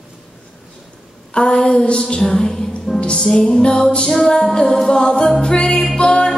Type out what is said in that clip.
I was trying to say no to love all the pretty boys.